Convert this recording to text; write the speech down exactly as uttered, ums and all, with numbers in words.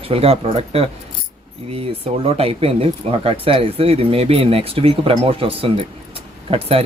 యాక్చువల్గా ప్రోడక్ట్ ఇది sold out అయిపోయింది కట్ శారీస్. ఇది maybe next week promotion వస్తుంది కట్ శారీ.